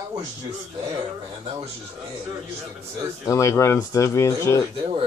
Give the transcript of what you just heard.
That was just there, man. That was just it. It just existed. And like Ren and Stimpy and shit. They were.